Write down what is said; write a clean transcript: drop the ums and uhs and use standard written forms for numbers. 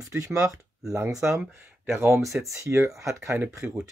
Macht, langsam. Der Raum ist jetzt hier, hat keine Priorität.